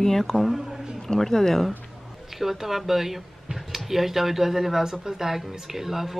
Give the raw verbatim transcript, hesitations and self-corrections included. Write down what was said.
Com mortadela. Acho que eu vou tomar banho e ajudar o Eduardo a levar as roupas da Agnes, que ele lavou.